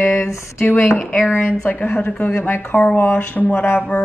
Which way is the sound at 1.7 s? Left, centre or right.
Left.